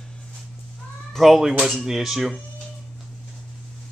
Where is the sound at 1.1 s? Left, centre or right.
Centre.